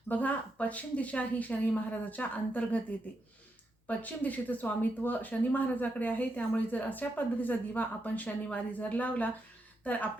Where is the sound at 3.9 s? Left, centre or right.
Left.